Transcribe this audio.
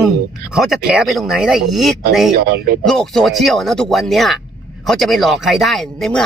เขาจะแถไปตรงไหนได้อีกในโลกโซเชียลนะทุกวันเนี้ยเขาจะไปหลอกใครได้ในเมื่อ